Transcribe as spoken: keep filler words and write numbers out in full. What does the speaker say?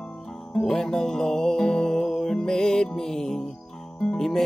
When the Lord made me, he made